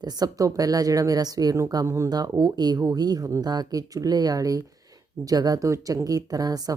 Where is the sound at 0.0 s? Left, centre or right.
Right.